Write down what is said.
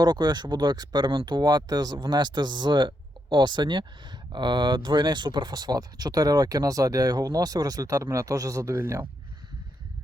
Року я ще буду експериментувати, внести з осені двойний суперфосфат. 4 роки назад я його вносив, результат мене теж задовільняв.